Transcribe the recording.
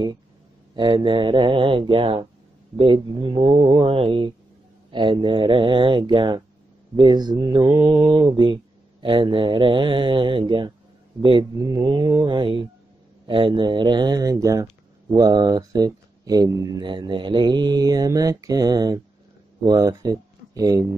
أنا راجع بدموعي، أنا راجع بذنوبي، أنا راجع بدموعي، أنا راجع واثق إن أنا ليا مكان، واثق إن.